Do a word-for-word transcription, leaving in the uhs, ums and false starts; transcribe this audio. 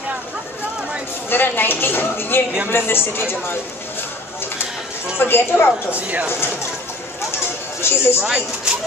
There are ninety million people in this city, Jamal. Forget about her. She's history.